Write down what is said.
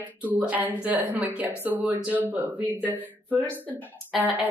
To end my capsule wardrobe with first.